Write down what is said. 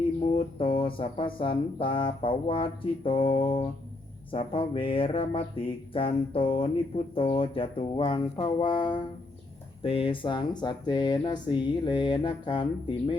Vinimutto sabbasantāpavajjito, sabbaveramatikkanto nibbuto ca tuvaṃ bhava. Tesaṃ saccena sīlena khantimettābalena,